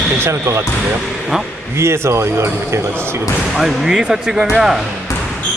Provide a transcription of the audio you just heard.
괜찮을 것 같은데요? 어? 위에서 이걸 이렇게 해가지고 찍으면. 아니, 위에서 찍으면.